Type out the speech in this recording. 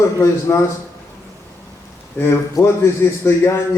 Кожного з нас в подвизі стояння.